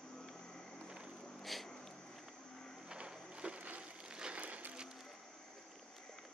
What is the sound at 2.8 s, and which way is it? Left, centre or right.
Music, right.